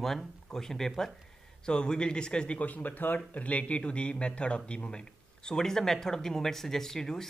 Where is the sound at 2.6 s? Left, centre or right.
Left.